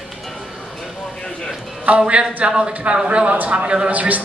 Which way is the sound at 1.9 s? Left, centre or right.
Right.